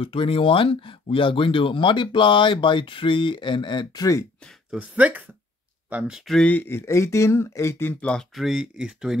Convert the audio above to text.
21, we are going to multiply by 3 and add 3. So 6 times 3 is 18, 18 plus 3 is 21.